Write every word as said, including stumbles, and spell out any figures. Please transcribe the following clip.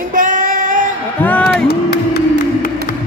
Bang! Patay!